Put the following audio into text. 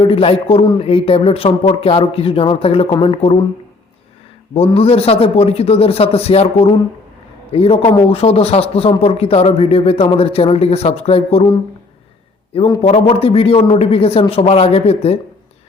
ভিডিওটি লাইক করুন, এই ট্যাবলেট সম্পর্কে আরও কিছু জানার থাকলে কমেন্ট করুন, বন্ধুদের সাথে পরিচিতদের সাথে শেয়ার করুন। এই রকম ঔষধ ও স্বাস্থ্য সম্পর্কিত আরও ভিডিও পেতে আমাদের চ্যানেলটিকে সাবস্ক্রাইব করুন এবং পরবর্তী ভিডিওর নোটিফিকেশান সবার আগে পেতে।